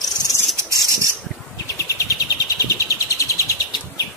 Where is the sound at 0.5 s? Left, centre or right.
Right.